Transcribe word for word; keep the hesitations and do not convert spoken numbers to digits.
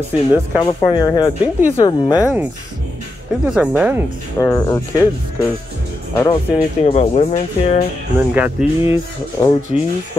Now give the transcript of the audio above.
See this California right here. I think these are men's. I think these are men's or, or kids, because I don't see anything about women's here. And then got these O Gs.